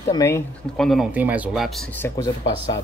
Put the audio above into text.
Também, quando não tem mais o lápis, isso é coisa do passado.